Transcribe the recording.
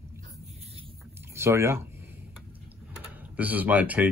So yeah, this is my take